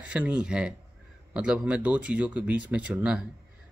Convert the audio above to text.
ही है, मतलब हमें दो चीज़ों के बीच में चुनना है।